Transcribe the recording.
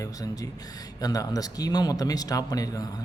தயவு செஞ்சு அந்த அந்த ஸ்கீமை மொத்தமே ஸ்டாப் பண்ணியிருக்காங்க.